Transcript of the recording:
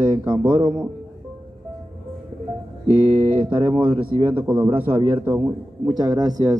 En Cambódromo y estaremos recibiendo con los brazos abiertos. Muchas gracias.